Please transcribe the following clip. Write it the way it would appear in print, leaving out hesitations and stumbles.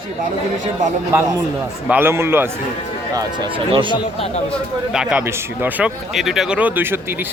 ভালো জিনিসের ভালো ভালো মূল্য আছে। ভালো মূল্য আছে। আচ্ছা আচ্ছা দর্শক, টাকা বেশি। দর্শক, এই দুইটা গরু 230।